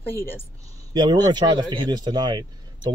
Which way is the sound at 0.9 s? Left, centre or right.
Centre.